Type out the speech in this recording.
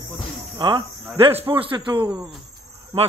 A? Daj spusti tu.